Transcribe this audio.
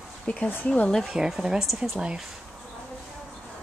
Because he will live here for the rest of his life.